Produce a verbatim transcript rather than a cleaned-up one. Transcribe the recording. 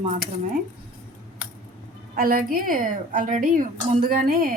మాత్రమే. అలాగే ఆల్రెడీ ముందుగానే.